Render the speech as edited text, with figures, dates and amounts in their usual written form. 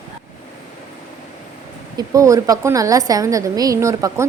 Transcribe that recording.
இப்போது ஒரு பக்கம் நல்லா செவந்ததுமே இன்னொரு பக்கம்.